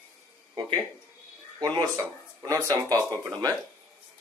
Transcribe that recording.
Okay, one more sum பார்ப்போம் இப்போ நம்ம.